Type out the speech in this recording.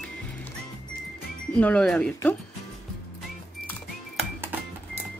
No lo he abierto.